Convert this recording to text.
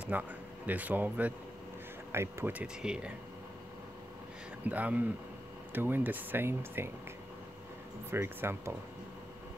Not dissolved, I put it here, and I'm doing the same thing. For example,